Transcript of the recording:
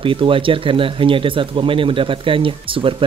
Itu wajar karena hanya ada satu pemain yang mendapatkannya. Super.